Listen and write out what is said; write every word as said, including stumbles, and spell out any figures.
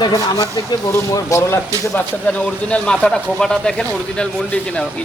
দেখেন আমার থেকে গরু বড় লাগতেছে বাচ্চাটা, অরিজিনাল মাথাটা খোপাটা দেখেন অরিজিনাল মন্ডি কিনা।